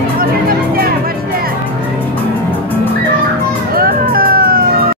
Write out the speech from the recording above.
Oh, here comes Dad. Watch Dad. Oh!